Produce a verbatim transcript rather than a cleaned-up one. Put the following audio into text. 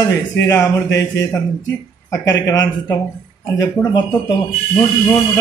శ్రీరాముడు దయచేత నుంచి అక్కడికి రాని చుట్టము అని చెప్పుకుంటే మొత్తం నూట నూట.